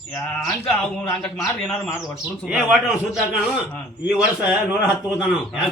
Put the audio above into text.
ಹಂಗ ಹಂಗಟ್ ಮಾಡ್ರಿ, ಏನಾರು ಮಾಡ್ರಿ ಒಟ್ಟು ಹುಡುಗ. ಏ, ಒಟ್ಟು ಅವ್ನು ಸುದ್ದ ಹಾಕೋಣ. ಈ ವರ್ಷ 110 ತಗೋತಾನ.